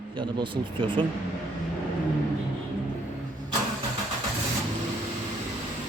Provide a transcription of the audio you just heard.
Yani basılı tutuyorsun.